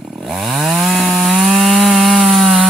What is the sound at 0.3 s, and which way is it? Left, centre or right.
Chainsaw, centre.